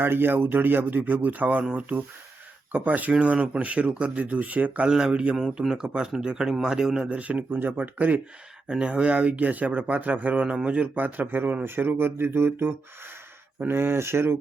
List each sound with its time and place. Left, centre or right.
0.0 s speech: right
3.1 s speech: right
4.9 s speech: centre
7.1 s speech: right
8.6 s speech: right
10.4 s speech: right